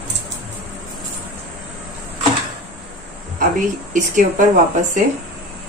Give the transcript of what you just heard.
अभी इसके ऊपर वापस से।